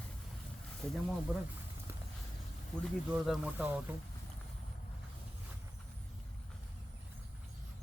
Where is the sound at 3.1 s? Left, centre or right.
Centre.